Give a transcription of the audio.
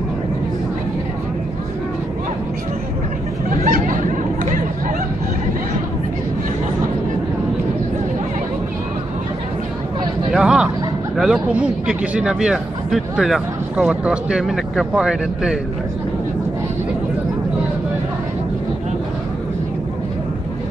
Jaha, ja joku munkkikin siinä vie tyttöjä. Toivottavasti ei minnekään paheiden teille.